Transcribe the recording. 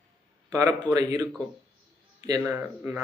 பரப்புரை இருக்கும். ஏன்னா